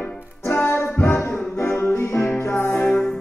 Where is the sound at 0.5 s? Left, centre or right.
Left.